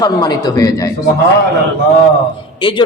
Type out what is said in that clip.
সম্মানিত হয়ে যায়। সুবহানাল্লাহ। এই।